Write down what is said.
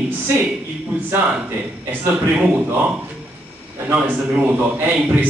Se il pulsante è stato premuto, non è stato premuto, è in pre.